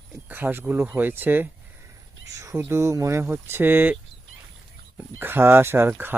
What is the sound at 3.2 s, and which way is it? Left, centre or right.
Speech, right.